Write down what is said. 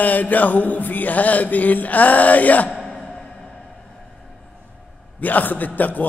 في هذه الآية بأخذ التقوى.